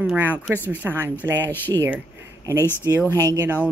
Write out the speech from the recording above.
Around Christmas time last year, and they still hanging on.